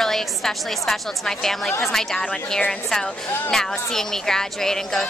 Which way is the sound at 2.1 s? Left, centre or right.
Left.